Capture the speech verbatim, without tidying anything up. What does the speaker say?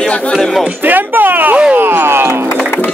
Un flemón. ¡Tiempo!